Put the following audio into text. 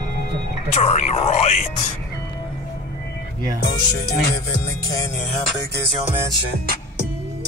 Turn right. Ya. Oh shit, you live in the canyon. How big is your mansion?